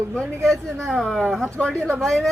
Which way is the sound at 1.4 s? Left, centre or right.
Centre.